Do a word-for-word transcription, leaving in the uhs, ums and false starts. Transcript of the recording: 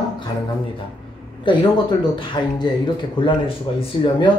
가능합니다. 그러니까 이런 것들도 다 이제 이렇게 골라낼 수가 있으려면.